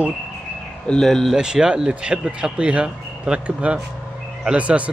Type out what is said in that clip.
الأشياء اللي تحب تحطيها تركبها على أساس.